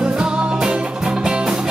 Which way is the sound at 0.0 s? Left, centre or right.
Centre.